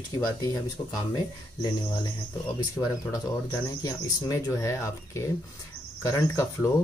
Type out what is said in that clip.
की बात ही हम इसको काम में लेने वाले हैं। तो अब इसके बारे में थोड़ा सा और जानें कि इसमें जो है आपके करंट का फ्लो।